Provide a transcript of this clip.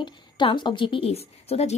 Terms of GP is. So the